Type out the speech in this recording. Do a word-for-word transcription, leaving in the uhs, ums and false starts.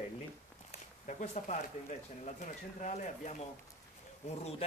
Da questa parte invece, nella zona centrale, abbiamo un rudere.